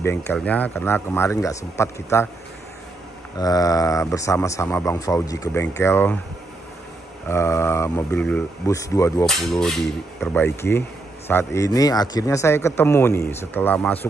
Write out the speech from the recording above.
Bengkelnya, karena kemarin nggak sempat kita bersama-sama Bang Fauji ke bengkel mobil bus 220 diperbaiki. Saat ini akhirnya saya ketemu nih setelah masuk.